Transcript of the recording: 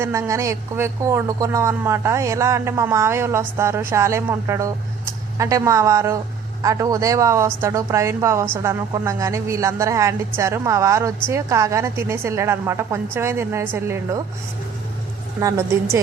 తిన్నాం కానీ ఎక్కువ ఎక్కువ వండుకున్నాం అనమాట. ఎలా అంటే మా మావయ్య వాళ్ళు వస్తారు, షాలేం ఉంటాడు అంటే మా వారు, అటు ఉదయ్ బాబు వస్తాడు, ప్రవీణ్ బాబు వస్తాడు అనుకున్నాం. కానీ వీళ్ళందరూ హ్యాండ్ ఇచ్చారు. మా వారు వచ్చి కాగానే తినేసి వెళ్ళాడు అనమాట. కొంచెమే తినేసి వెళ్ళిండు, నన్ను దించి.